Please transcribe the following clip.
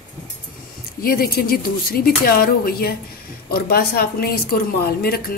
ये देखिए जी दूसरी भी तैयार हो गई है और बस आपने इसको रुमाल में रखना।